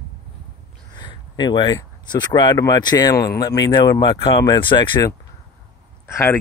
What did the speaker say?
Anyway, subscribe to my channel and let me know in my comment section how to